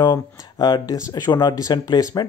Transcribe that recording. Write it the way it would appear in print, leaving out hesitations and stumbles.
shown a decent placement.